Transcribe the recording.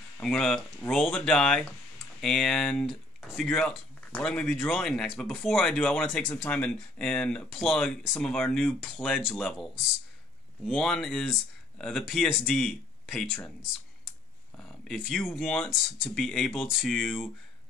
I'm going to roll the die and figure out what I'm going to be drawing next. But before I do, I want to take some time and plug some of our new pledge levels. One is the PSD patrons. If you want to be able to